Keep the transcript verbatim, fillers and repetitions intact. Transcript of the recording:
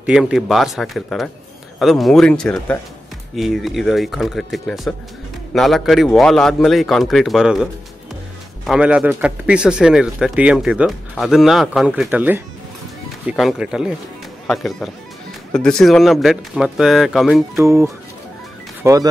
T M T bars ಹಾಕಿರ್ತಾರೆ. ಅದು ಮೂರು ಇಂಚ್ ಇರುತ್ತೆ ಈ ಇದು ಈ ಕಾಂಕ್ರೀಟ್ ಥಿಕ್ನೆಸ್. ನಾಲ್ಕು ಅಡಿ ವಾಲ್ ಆದಮೇಲೆ ಈ ಕಾಂಕ್ರೀಟ್ ಬರೋದು. ಆಮೇಲೆ ಅದ್ರ ಕಟ್ ಪೀಸಸ್ ಏನಿರುತ್ತೆ ಟಿ ಎಮ್ ಟಿದು, ಅದನ್ನು ಕಾಂಕ್ರೀಟಲ್ಲಿ ಈ ಕಾಂಕ್ರೀಟಲ್ಲಿ ಹಾಕಿರ್ತಾರೆ. So this is one update. ಮತ್ತು coming to further.